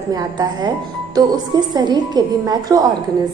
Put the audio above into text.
में आता है तो उसके शरीर के भी माइक्रो ऑर्गेनिज्म।